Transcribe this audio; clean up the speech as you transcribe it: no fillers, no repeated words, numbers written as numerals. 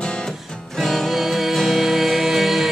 Pray.